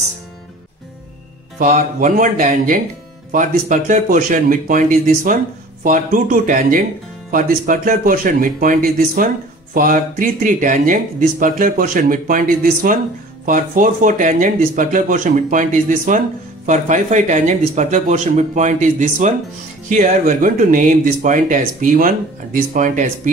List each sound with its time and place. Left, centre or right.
1.6 s speech: right